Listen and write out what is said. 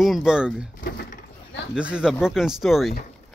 Bloomberg. This is a Brooklyn story.